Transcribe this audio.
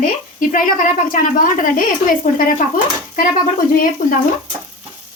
ఈ ఫ్రైలో కరివేపాకు చాలా బాగుంటుందండి, ఎక్కువ వేసుకోండి కరివేపాకు. కరివేపాకు కూడా కొంచెం వేపుకుందాము.